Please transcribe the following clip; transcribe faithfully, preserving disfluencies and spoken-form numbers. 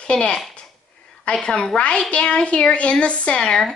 Connect. I come right down here in the center.